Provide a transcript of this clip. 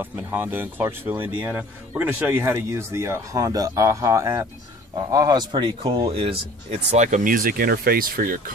Huffman Honda in Clarksville, Indiana. We're going to show you how to use the Honda AHA app. AHA is pretty cool. It's like a music interface for your